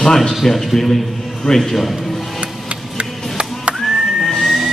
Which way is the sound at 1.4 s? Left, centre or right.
Centre.